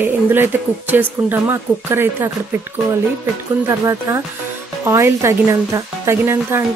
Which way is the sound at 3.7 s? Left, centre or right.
Right.